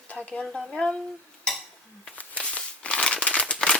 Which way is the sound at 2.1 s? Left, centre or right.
Left.